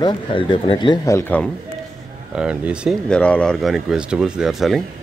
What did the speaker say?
I'll come. And you see, they're all organic vegetables they are selling.